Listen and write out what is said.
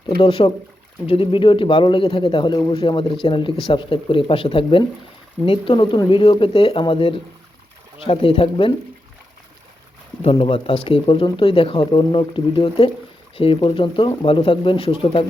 তো দর্শক, যদি ভিডিওটি ভালো লেগে থাকে তাহলে অবশ্যই আমাদের চ্যানেলটিকে সাবস্ক্রাইব করে পাশে থাকবেন। নিত্য নতুন ভিডিও পেতে আমাদের সাথেই থাকবেন। ধন্যবাদ। আজকে এই পর্যন্তই, দেখা হবে অন্য একটি ভিডিওতে। সেই পর্যন্ত ভালো থাকবেন, সুস্থ থাকবেন।